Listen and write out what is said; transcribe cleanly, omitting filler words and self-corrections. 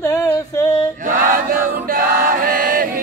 से जाग उठा है।